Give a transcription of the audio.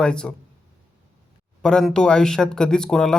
राहायचं. परंतु आयुष्यात कधीच कोणाला.